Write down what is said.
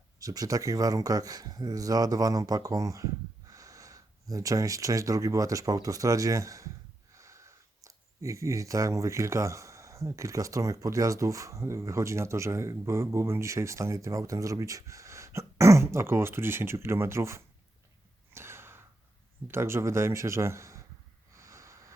Że przy takich warunkach z załadowaną paką, część drogi była też po autostradzie i tak jak mówię, kilka stromych podjazdów. Wychodzi na to, że byłbym dzisiaj w stanie tym autem zrobić około 110 km. Także wydaje mi się, że